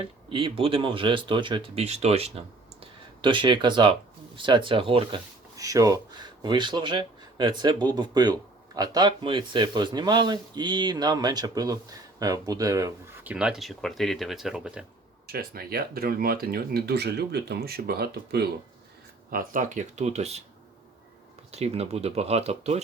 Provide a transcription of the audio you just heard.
І будемо вже сточувати більш точно. То, що я казав, вся ця горка, що вийшла вже, це був би пил. А так ми це познімали, і нам менше пилу буде в кімнаті чи в квартирі, де ви це робите. Чесно, я дрель не дуже люблю, тому що багато пилу. А так як тут ось потрібно буде багато обточувати,